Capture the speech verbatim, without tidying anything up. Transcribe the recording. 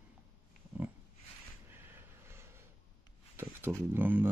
O. Tak to wygląda.